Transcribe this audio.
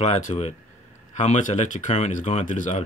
Applied to it. How much electric current is going through this object?